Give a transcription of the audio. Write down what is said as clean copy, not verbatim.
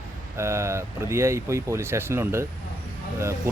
പ്രതിയെ ഇപ്പോൾ ഈ പോലീസ് സ്റ്റേഷനിലുണ്ട്.